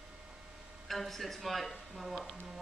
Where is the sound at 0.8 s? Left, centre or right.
Centre.